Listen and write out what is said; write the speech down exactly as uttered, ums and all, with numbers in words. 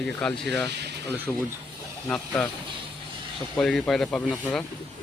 এদিকে কালশিরা, কালো সবুজ, নাপ্তা, সব কোয়ালিটির পায়রা পাবেন আপনারা।